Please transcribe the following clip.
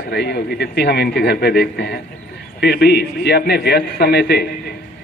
रही होगी जितनी हम इनके घर पे देखते हैं। फिर भी ये अपने व्यस्त समय से।